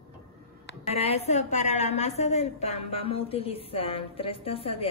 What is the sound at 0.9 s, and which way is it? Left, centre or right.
A woman's voice, centre.